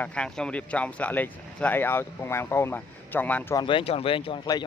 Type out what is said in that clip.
ខាងខ្ញុំរៀបចំស្លាកលេខស្លាកអីឲ្យពុកម៉ែបងប្អូនបាទចង់បានជាន់វែងជាន់វែងជាន់ខ្លី។